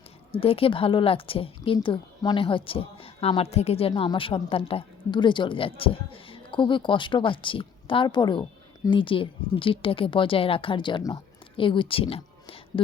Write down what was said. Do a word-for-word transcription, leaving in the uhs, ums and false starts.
দেখে ভালো লাগছে, কিন্তু মনে হচ্ছে আমার থেকে যেন আমার সন্তানটা দূরে চলে যাচ্ছে। খুবই কষ্ট পাচ্ছি, তারপরেও নিজের জিদটাকে বজায় রাখার জন্য এগুচ্ছি না।